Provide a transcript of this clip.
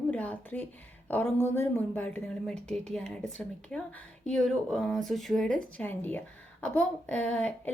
രാത്രി ഉറങ്ങുന്നതിന് മുൻപായിട്ട് നിങ്ങൾ മെഡിറ്റേറ്റ് ചെയ്യാനായിട്ട് ശ്രമിക്കുക. ഈ ഒരു സ്വിച്ച് വേർഡ് ചാൻറ്റ് ചെയ്യുക. അപ്പോൾ.